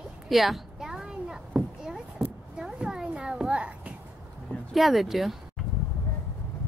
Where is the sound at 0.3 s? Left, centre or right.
Centre.